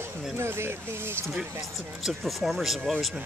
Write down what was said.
I mean, No, they need to the performers have always been